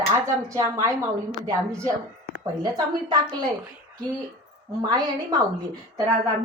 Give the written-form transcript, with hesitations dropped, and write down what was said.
आज आमच्या माय माऊलीमध्ये आम्ही जे पहिलंच आम्ही टाकलंय की माय आणि माऊली, तर आज आम्ही.